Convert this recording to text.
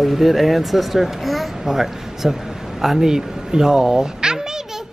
You did, and sister? Uh-huh. All right, so I need y'all. I made it.